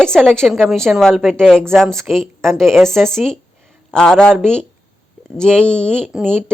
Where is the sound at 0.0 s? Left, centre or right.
Centre.